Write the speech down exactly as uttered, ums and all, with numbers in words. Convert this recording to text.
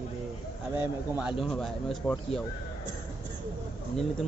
अबे मेरे को मालूम है भाई, मैं स्पॉट किया हूँ। नहीं तो।